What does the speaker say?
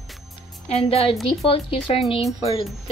And the default username for